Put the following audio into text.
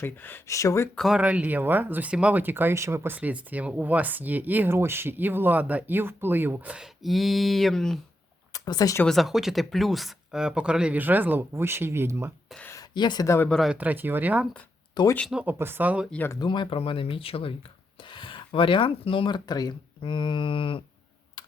Що ви королева з усіма витікаючими последствиями. У вас є і гроші, і влада, і вплив, і все, що ви захочете, плюс по королеві жезлов ви ще й відьма. Я завжди вибираю третій варіант. Точно описало, як думає про мене мій чоловік. Варіант номер 3.